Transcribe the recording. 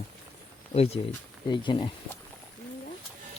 ওই যে এইখানে।